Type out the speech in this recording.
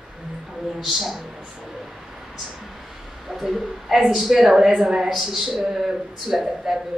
Amilyen semmire fogó. Tehát, hogy ez is, például ez a vers is született ebből.